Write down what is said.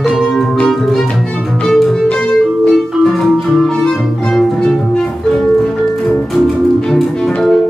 (no speech)